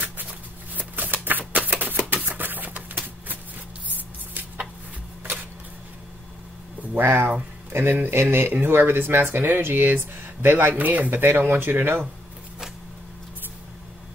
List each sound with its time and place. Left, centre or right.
0.0 s shuffling cards: right
1.5 s a sound: right
2.2 s typewriter: right
6.9 s speech: right
10.8 s speech: right